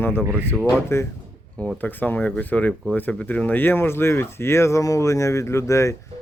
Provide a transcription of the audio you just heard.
Треба працювати. О, так само, як ось рибку. Леся Петрівна, є можливість, є замовлення від людей.